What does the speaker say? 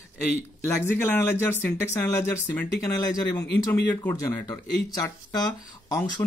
এই lexical analyzer, syntax analyzer, semantic analyzer এবং intermediate code generator, এই চারটা অংশ।